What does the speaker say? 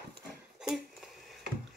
See?